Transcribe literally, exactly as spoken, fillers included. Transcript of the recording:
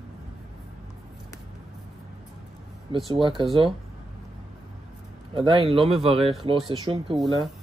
בצורה כזו. עדיין לא מברך, לא עושה שום פעולה.